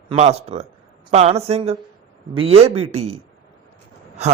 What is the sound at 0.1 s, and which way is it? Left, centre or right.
Speech, right.